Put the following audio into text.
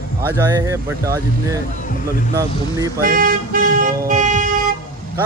आज आए हैं, बट आज इतने मतलब इतना घूम नहीं पाए। और।